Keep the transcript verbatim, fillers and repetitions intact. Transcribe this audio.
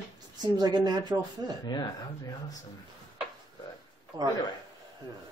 Seems like a natural fit. Yeah, that would be awesome. But All right. anyway. Yeah.